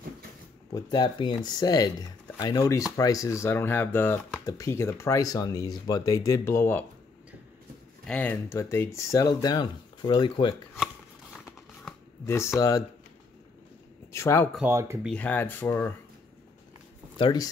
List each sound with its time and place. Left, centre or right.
0.7 s speech: centre
8.1 s speech: centre
11.4 s shuffling cards: centre
12.5 s speech: centre
14.1 s speech: centre
14.5 s speech: centre
15.0 s speech: centre
17.2 s speech: centre